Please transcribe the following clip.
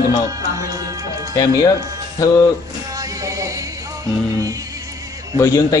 ទៅមកតែមៀធ្វើបើយើងទៅ។